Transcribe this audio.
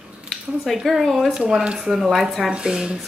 I was like, girl, it's a once in a lifetime thing.